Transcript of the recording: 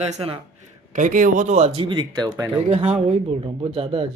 ऐसा ना, कहीं कहीं वो तो अजीब ही दिखता है वो पहना। कहीं हाँ, वही बोल रहा हूँ, बहुत ज़्यादा।